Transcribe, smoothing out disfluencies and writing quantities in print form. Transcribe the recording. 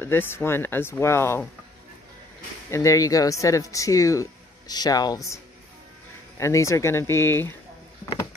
This one as well. And there you go, a set of two shelves. And these are going to be